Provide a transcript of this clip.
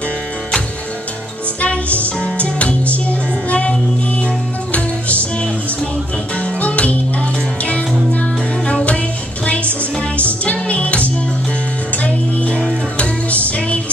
It's nice to meet you, lady in the Mercedes. Maybe we'll meet again on our way places. Nice to meet you, lady in the Mercedes.